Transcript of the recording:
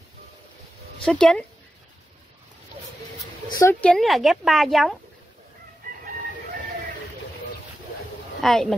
Số 9. Số 9 là ghép 3 giống. Đây, mình.